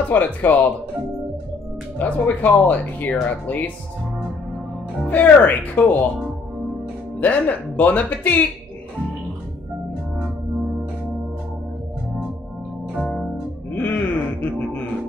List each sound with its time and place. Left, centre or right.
0.1 s speech: left
2.0 s speech: left
5.0 s speech: left
7.2 s speech: left
13.7 s music: left